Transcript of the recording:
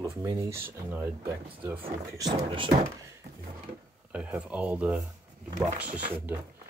Of minis, and I backed the full Kickstarter, so I have all the boxes and the